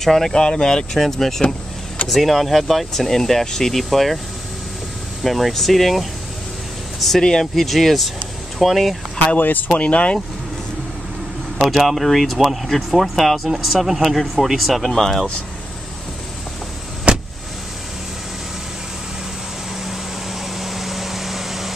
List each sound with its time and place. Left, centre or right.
0.0 s speech: centre
5.2 s speech: centre
7.2 s speech: centre
9.4 s speech: left
9.7 s speech: left
11.6 s speech: centre
17.1 s vehicle: centre
20.5 s a sound: centre